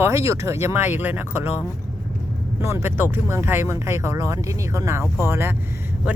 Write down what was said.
อให้หยุดเถอะอย่ามาอีกเลยนะขอร้อง นู่นไปตกที่เมืองไทยเมืองไทยเขาร้อนที่นี่เขาหนาวพอแล้ววัน